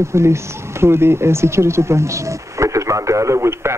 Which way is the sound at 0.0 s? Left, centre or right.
Right.